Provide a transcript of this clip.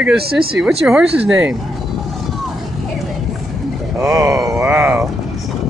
There goes Sissy. What's your horse's name? Oh, wow.